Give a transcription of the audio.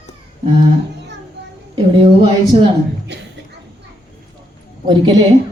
എവിടെയോ വായിച്ചതാണ്. ഒരിക്കലേ.